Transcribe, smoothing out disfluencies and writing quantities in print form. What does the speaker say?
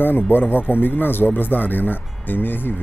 Bora vá comigo nas obras da Arena MRV.